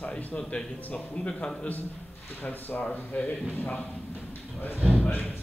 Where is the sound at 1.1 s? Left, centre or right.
Left.